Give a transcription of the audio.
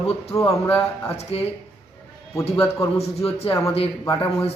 সর্বত্র আমরা আজকে প্রতিবাদ কর্মসূচি হচ্ছে আমাদের বাটা।